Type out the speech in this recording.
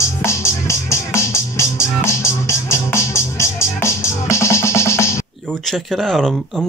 Yo, check it out. I'm